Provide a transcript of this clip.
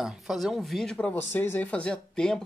Fazer um vídeo para vocês aí, fazia tempo.